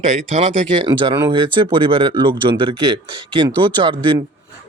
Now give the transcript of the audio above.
থানা থেকে জানানো হয়েছে পরিবারের লোকজনদেরকে। কিন্তু 4 দিন।